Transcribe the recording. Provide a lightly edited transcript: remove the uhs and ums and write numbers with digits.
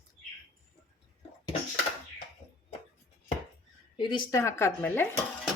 ಇದಿಷ್ಟು ಹಾಕಾದ್ಮೇಲೆ.